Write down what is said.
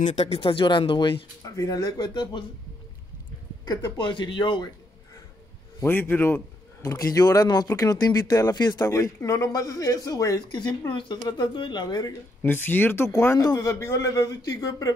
Neta que estás llorando, güey. Al final de cuentas, pues, ¿qué te puedo decir yo, güey? Güey, pero ¿por qué lloras? Nomás porque no te invité a la fiesta, güey. No, nomás es eso, güey. Es que siempre me estás tratando de la verga. ¿No es cierto? ¿Cuándo? A tus amigos les das un chingo de